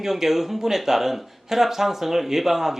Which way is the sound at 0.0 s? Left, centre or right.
Centre.